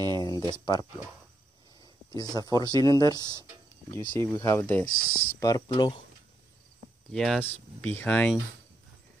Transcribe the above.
And the spark plug. This is a 4 cylinders. You see we have the spark plug just behind.